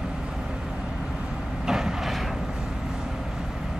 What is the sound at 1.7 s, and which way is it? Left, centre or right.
Vehicle, centre.